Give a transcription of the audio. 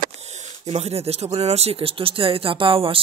Imagínate, esto ponerlo así, que esto esté tapado así.